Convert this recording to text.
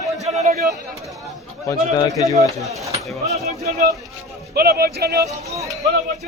55 টাকা কেজি বলছে এই মাছটা। 55, বলো 55, বলো।